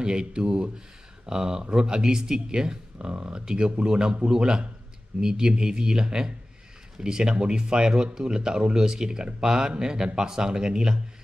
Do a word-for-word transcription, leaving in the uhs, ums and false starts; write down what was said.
Iaitu uh, rod Ugly Stik ya, uh, tiga puluh enam puluh lah, medium heavy lah eh. Jadi saya nak modify rod tu, letak roller sikit dekat depan eh, dan pasang dengan ni lah.